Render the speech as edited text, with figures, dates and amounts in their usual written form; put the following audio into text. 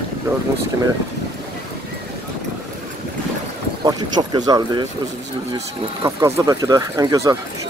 Gördüyünüz kimi Bakı çox gözəldir, özünüz bildiyiniz kimi. Qafqazda bəlkə də ən gözəl.